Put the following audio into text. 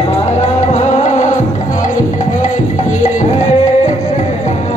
Rama Hare Hare.